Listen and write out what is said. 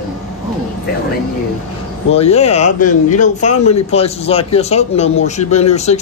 Oh, filming you. Well, yeah, I've been, you don't find many places like this open no more. She's been here